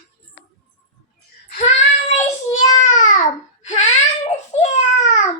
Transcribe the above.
Hang Siam, Hang Siam.